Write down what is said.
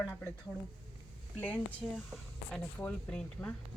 પણ આપણે થોડું પ્લેન છે અને ફૂલ પ્રિન્ટમાં.